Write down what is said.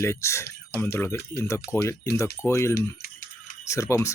Village அமைந்துள்ளது. இந்த கோயில் சிறப்பம்சம்.